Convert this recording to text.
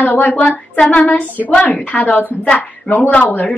的外观，再慢慢习惯于它的存在，融入到我的日。